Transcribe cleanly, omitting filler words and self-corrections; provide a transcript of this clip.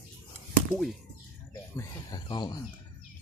อุ้ย แม่ตากล้อง